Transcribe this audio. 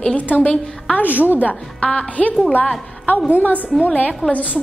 Ele também ajuda a regular algumas moléculas e